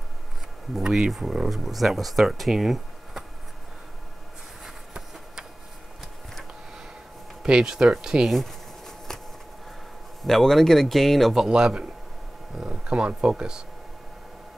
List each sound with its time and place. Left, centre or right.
0.7 s speech: centre
7.4 s speech: centre
8.3 s a sound: centre
10.2 s speech: centre
11.3 s speech: centre